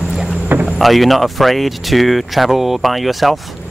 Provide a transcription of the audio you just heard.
Yeah. Are you not afraid to travel by yourself?